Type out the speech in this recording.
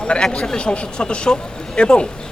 তার একসাথে সংসদ সদস্য এবং